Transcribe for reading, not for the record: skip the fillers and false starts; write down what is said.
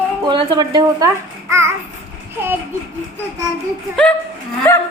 कोणाचा बर्थडे होता? हे दीदीचं, दादूचं.